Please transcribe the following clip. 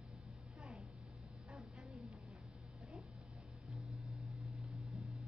Hi. Oh, I'm leaving right now. Okay? Bye.